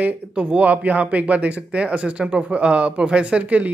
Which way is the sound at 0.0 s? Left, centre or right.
Right.